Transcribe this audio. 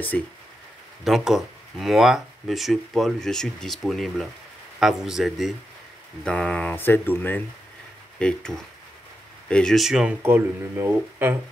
Donc, moi, Monsieur Paul, je suis disponible à vous aider dans ces domaines et tout. Et je suis encore le numéro 1.